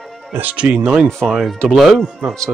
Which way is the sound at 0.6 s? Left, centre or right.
Right.